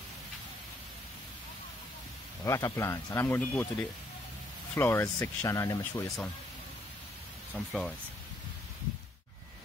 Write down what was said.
A lot of plants, and I'm going to go to the flowers section and let me show you some flowers.